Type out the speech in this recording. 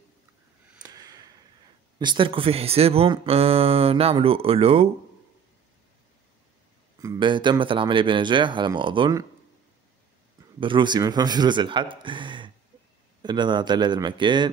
نشتركوا في حسابهم، نعملوا allow. تمت العملية بنجاح على ما أظن. بالروسي ما نفهمش روسي الحق. نضغط على هذا المكان.